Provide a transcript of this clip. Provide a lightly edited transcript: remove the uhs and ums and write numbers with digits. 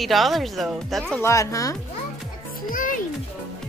Dollars though. That's a lot, huh? It's slime.